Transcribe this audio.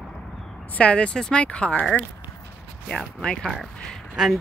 So this is my car. Yeah, my car. And